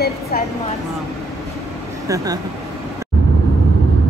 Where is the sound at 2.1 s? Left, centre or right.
Centre.